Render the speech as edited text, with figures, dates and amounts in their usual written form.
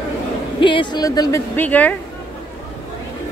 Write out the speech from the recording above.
He is a little bit bigger.